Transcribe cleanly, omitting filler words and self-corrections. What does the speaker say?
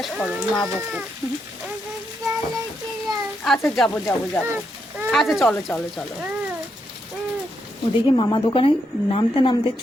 করো মা বকু। আচ্ছা যাবো যাবো যাবো, আচ্ছা চলো চলো চলো। ওদিকে মামা দোকানে নামতে নামতে।